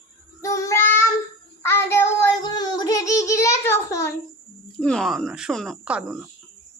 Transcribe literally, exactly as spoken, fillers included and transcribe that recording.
তোমরা আমাদের ওইগুলো মুছে দিয়ে দিলে তখন। না না, শোনো, কাঁদো না।